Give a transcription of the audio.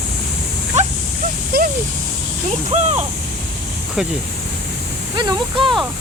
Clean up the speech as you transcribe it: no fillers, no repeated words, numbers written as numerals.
아, 사장님 너무 커. 크지? 왜 너무 커?